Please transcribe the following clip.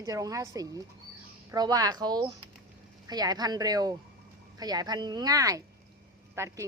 ญจรงค์ห้าสี เพราะว่าเขา ขยายพันธุ์เร็ว ขยายพันธุ์ง่าย ตัดกิ่ง